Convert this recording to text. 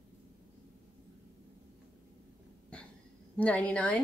99.